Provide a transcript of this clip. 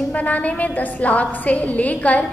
बनाने में 10 लाख से लेकर।